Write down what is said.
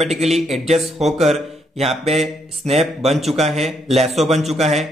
Automatically adjust होकर यहाँ पे स्नैप बन चुका है, लेसो बन चुका है।